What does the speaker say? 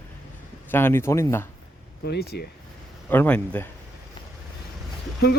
장아, 니 돈 있나? 돈 있지. 얼마 있는데? 현금.